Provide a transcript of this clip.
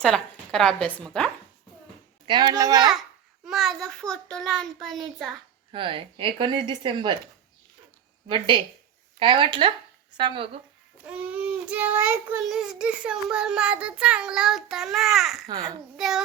चला, करा अभ्यास मग. हा, काय म्हणलं बाळा? माझा फोटो लहानपणीचा. होय, 19 डिसेंबर बड्डे. काय वाटलं सांग बघू. जेव्हा 19 डिसेंबर माझा चांगला होता ना. तेव्हा.